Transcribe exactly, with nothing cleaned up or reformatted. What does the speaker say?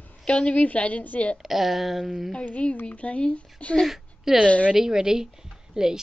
Go on the replay, I didn't see it. Um. I review replays. No, no, ready, ready. Look,